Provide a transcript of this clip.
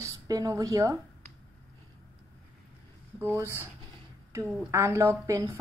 Pin over here goes to analog pin